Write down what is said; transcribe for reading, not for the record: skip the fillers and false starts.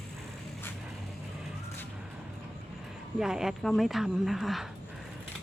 ยายแอดก็ไม่ทำนะคะ